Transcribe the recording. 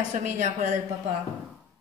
Assomiglia a quella del papà.